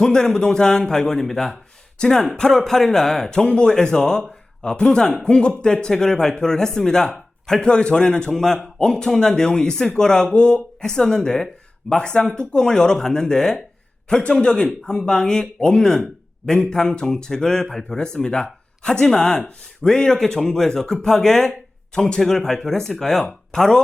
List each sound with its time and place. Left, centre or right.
0.0 s speech: centre